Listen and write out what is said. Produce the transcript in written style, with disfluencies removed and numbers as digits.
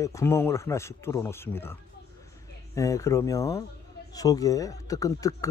구멍을 하나씩 뚫어 놓습니다. 그러면 속에 뜨끈뜨끈.